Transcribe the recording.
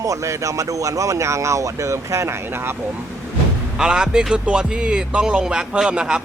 หมดเลยเรามาดูกันว่ามันยางเงาอ่ะเดิมแค่ไหนนะครับผม เอาละครับนี่คือตัวที่ต้องลงแว็กเพิ่มนะครับ